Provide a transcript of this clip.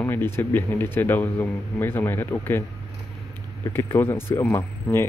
Này đi chơi biển hay đi chơi đâu dùng mấy dòng này rất ok. Được kết cấu dạng sữa mỏng nhẹ.